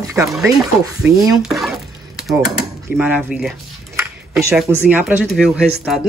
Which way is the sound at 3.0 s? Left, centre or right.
Centre.